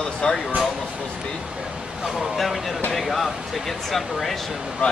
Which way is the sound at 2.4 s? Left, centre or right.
Centre.